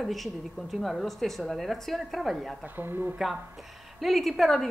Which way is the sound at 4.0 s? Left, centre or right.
Centre.